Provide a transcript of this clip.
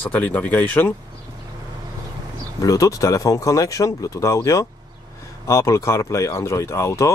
Satellite navigation, Bluetooth, telephone connection, Bluetooth audio, Apple CarPlay, Android Auto.